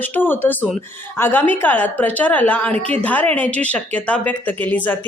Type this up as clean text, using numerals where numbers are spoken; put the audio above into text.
होत असून आगामी काळात प्रचाराला आणखी धार येण्याची शक्यता व्यक्त केली जाते.